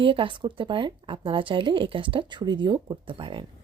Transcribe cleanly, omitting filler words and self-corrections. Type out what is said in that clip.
দিয়ে কাজ করতে পারেন, আপনারা চাইলে এই কাজটা ছুরি দিয়েও করতে পারেন।